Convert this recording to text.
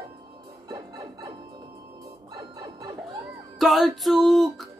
Goldzug!